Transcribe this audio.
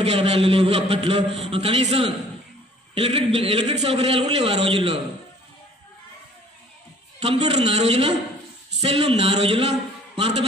సౌకర్యాలు లేవు అప్పట్లో. కనీసం ఎలక్ట్రిక్ సౌకర్యాలు కూడా లేవు ఆ రోజుల్లో. కంప్యూటర్ ఉంది ఆ రోజుల్లో, సెల్ ఉంది ఆ రోజుల్లో, వార్తా.